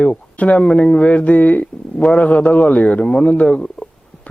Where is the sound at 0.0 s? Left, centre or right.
Left.